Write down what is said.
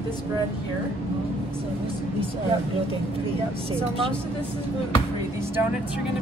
This bread here. So these are gluten-free. Yep. So most of this is gluten-free. These donuts are going to